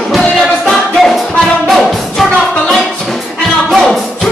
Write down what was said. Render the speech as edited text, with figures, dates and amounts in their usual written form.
Will it ever stop? Yo, I don't know. Turn off the lights and I'll go.